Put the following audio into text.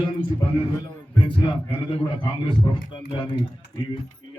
నుంచి 12,000 పెంచిన ఘనత కూడా కాంగ్రెస్ ప్రభుత్వం అని ఈ.